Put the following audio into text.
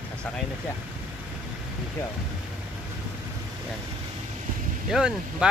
Sasakay na siya. Yun siya, oh. Yan. Yun, bye.